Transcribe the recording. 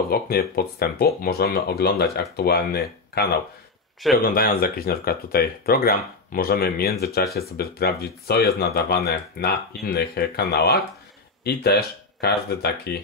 W oknie podstępu możemy oglądać aktualny kanał. Czyli oglądając jakiś na przykład tutaj program, możemy w międzyczasie sobie sprawdzić, co jest nadawane na innych kanałach i też każdy taki